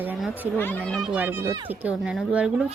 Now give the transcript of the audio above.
সাজানো ছিল অন্যান্য দুয়ারগুলোর থেকে। অন্যান্য দুয়ারগুলো।